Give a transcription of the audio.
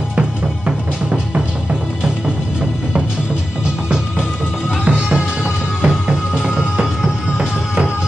(no speech)